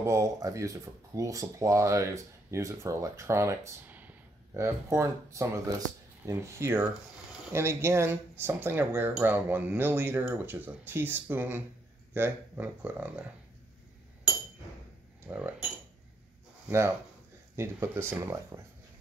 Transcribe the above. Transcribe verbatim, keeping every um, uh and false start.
I've used it for pool supplies, use it for electronics. I've poured some of this in here. And again, something around one milliliter, which is a teaspoon. Okay, I'm gonna put on there. All right. Now, need to put this in the microwave.